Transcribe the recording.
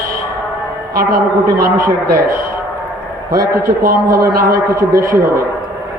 18 কোটি মানুষের দেশ, হয় কিছু কম হবে, না হয় কিছু বেশি হবে।